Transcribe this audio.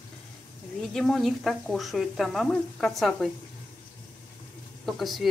Видимо, у них так кушают там, а мы, кацапы, только